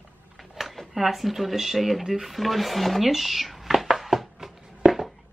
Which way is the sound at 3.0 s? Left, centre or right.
Centre.